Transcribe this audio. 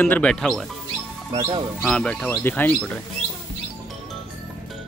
अंदर बैठा हुआ है। बैठा हुआ है? हाँ बैठा हुआ है, दिखाई नहीं पड़ रहा है।